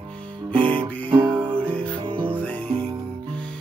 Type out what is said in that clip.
A beautiful thing.